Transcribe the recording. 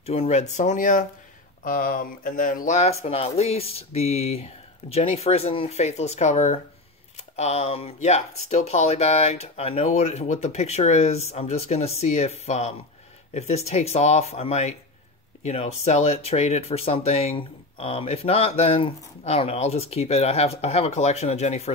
Doing Red Sonja. And then last but not least, the Jenny Frison Faithless cover. Yeah, still polybagged. I know what the picture is. I'm just going to see if this takes off, I might, you know, sell it, trade it for something. If not, then I don't know. I'll just keep it. I have a collection of Jenny